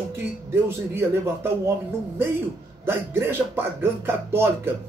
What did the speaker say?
Que Deus iria levantar um homem no meio da igreja pagã católica.